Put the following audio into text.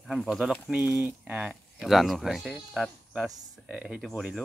এখন ব্ৰজলক্ষ্মী জানো, আছে, তাত ক্লাছ সেইটো পঢ়িলোঁ।